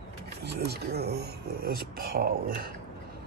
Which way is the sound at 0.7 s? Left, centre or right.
Right.